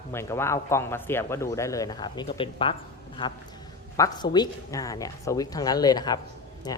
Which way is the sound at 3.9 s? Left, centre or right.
Centre.